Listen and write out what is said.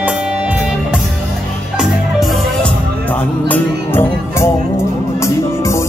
但願我可以。